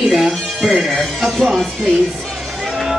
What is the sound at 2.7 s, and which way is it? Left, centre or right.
Music, centre.